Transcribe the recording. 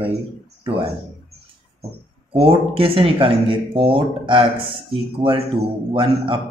12। Cot कैसे निकालेंगे? Cot x equal to 1।